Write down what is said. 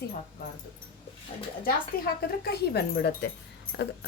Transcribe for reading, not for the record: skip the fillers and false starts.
ಹಾಕಬಾರ್ದು, ಜಾಸ್ತಿ ಹಾಕಿದ್ರೆ ಕಹಿ ಬಂದ್ಬಿಡುತ್ತೆ.